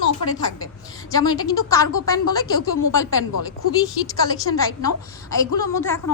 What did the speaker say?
অফারে থাকবে। যেমন এটা কিন্তু কার্গো প্যান্ট বলে, কেউ কেউ মোবাইল প্যান্ট বলে, খুবই hit collection right now. এগুলোর মধ্যে এখন।